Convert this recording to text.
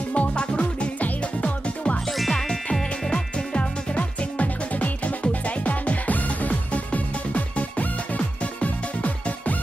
มองตาก็รู้ดี ใจเราก็โดนเป็นจังหวะเดียวกัน เธอเองก็รักจริงเรามันก็รักจริงมันควรจะดีถ้ามาผูกใจกัน